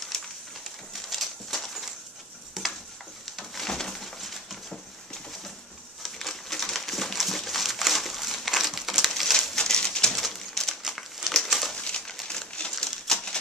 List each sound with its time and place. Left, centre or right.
0.1 s a sound: centre
2.6 s stir: centre
3.3 s a sound: centre
6.0 s crumpling: centre
9.1 s a sound: centre
9.6 s bird: centre
10.2 s bird: centre
11.0 s crumpling: centre
11.7 s crumpling: centre
13.0 s bird: centre